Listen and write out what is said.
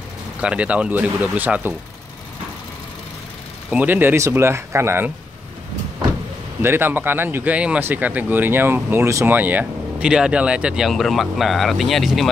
Karena dia tahun 2021. Kemudian dari sebelah kanan, dari tampak kanan juga ini masih kategorinya mulus semuanya ya. Tidak ada lecet yang bermakna. Artinya di sini